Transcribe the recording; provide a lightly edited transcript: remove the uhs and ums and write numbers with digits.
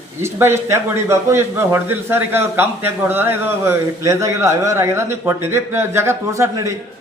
ಇಷ್ಟು ಬೈ ಇಷ್ಟು ತೆಗ್ ಹೊಡಿಬೇಕು, ಇಷ್ಟು ಬೈ ಹೊಡೆದಿಲ್ಲ ಸರ್. ಈಗ ಅವ್ರು ಕಂಪ್ ತೆಗ್ ಹೊಡೆದಾರ, ಇದು ಪ್ಲೇಸ್ ಆಗಿಲ್ಲ, ಅವ್ಯವಹಾರ ಆಗ್ಯದ, ನೀವು ಕೊಟ್ಟಿದ್ರಿ, ಜಾಗ ತೋರ್ಸಟ್ ನಡಿ.